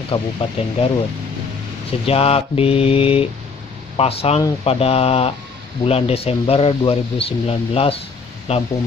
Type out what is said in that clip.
Kabupaten Garut. Sejak dipasang pada bulan Desember 2019, lampu.